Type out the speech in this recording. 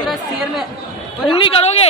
उंगली करोगे?